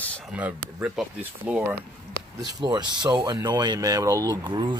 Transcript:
I'm gonna rip up this floor. This floor is so annoying, man, with all the little grooves.